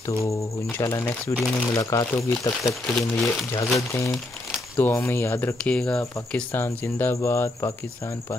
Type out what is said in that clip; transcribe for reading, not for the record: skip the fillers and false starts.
तो इंशाल्लाह next video में मुलाकात होगी, तब तक के लिए मुझे इजाज़त दें। दुआ में याद रखिएगा। पाकिस्तान ज़िंदाबाद, पाकिस्तान।